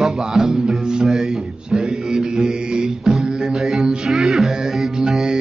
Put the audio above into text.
طب عم السيد شايل ليه؟ كل ما يمشي يلاقي جنيه.